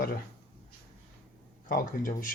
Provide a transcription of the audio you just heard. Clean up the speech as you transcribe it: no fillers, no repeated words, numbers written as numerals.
Kalkınca bu.